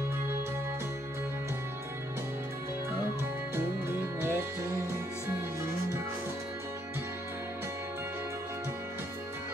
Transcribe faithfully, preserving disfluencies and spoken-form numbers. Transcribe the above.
(no speech)